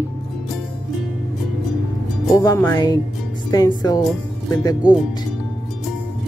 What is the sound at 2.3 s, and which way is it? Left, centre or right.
Speech, centre.